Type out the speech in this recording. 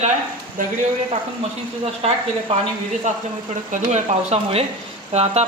दगडी वगैरे टाकून मशीनसुद्धा स्टार्ट केले. पाणी विहिरीत असल्यामुळे थोडं खदूळ आहे पावसामुळे. तर आता.